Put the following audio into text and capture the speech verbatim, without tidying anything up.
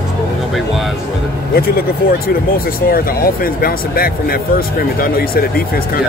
But we're gonna be wise with it. What you looking forward to the most as far as the offense bouncing back from that first scrimmage? I know you said the defense kind of